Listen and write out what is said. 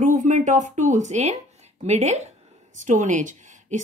Improvement of tools in Middle Stone Age.